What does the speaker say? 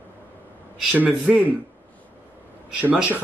שמבין שמה.